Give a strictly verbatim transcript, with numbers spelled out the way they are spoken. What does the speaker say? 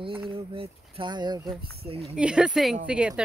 Little bit tired of singing. You sing. Sige.